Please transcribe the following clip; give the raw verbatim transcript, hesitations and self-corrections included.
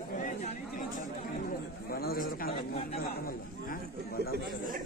बाना।